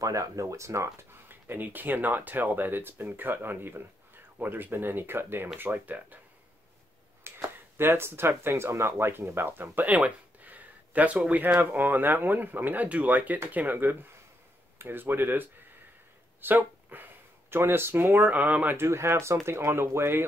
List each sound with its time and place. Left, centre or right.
0.0 s speech: right
1.3 s speech: right
7.2 s speech: right
18.8 s speech: right